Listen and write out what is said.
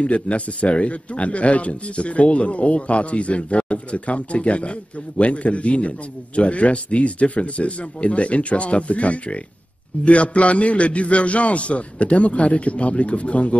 It necessary and urgent to call on all parties involved to come together when convenient to address these differences in the interest of the country. D'aplanir les divergences. The Democratic Republic of Congo.